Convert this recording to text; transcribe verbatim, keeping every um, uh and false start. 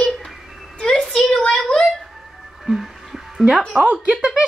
Do you see the white one? Yep. Oh, get the fish.